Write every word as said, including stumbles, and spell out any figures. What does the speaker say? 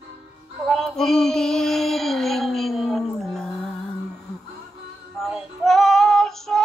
Kung Kung dili mo lang. Ang puso.